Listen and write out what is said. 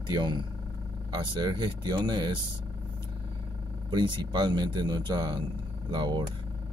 Hacer gestiones es principalmente nuestra labor.